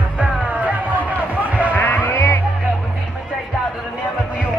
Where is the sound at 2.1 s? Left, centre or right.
Left.